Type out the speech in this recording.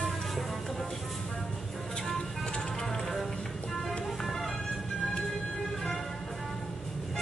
頑張って。